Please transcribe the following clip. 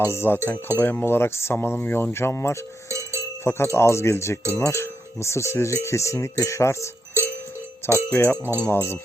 Az zaten. Kaba yem olarak samanım, yoncam var. Fakat az gelecek bunlar. Mısır silajı kesinlikle şart. Takviye yapmam lazım.